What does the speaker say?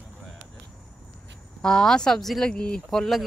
हां, सब्जी लगी, फुल्ल लगी।